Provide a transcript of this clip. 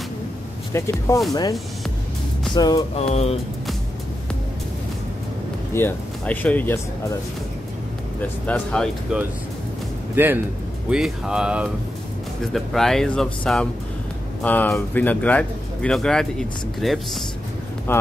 Take it home, man. So yeah, I show you just others. That's how it goes. Then we have this is the price of some vinaigrette. Vinaigrette, it's grapes.